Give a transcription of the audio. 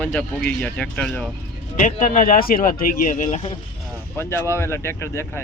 પંજાબ પૂગી ગયા ટ્રેક્ટર જો. ટ્રેક્ટરના જ આશીર્વાદ થઈ ગયા પેલા. હા, પંજાબ આવે એટલે ટ્રેક્ટર દેખાય.